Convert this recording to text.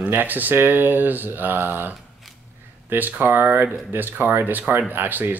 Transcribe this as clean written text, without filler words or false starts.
Nexuses, this card, this card, this card actually is